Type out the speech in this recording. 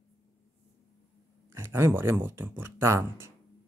La memoria è molto importante.